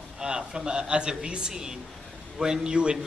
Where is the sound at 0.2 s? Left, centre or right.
Centre.